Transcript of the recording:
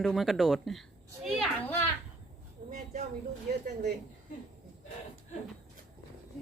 ดูมันกระโดดนะ อีหยังอ่ะ แม่เจ้ามีลูกเยอะจังเลย